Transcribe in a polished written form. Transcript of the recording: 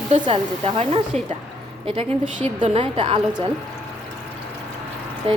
সিদ্ধ চাল যেটা হয় না সেটা, এটা কিন্তু সিদ্ধ না, এটা আলো চাল। তো।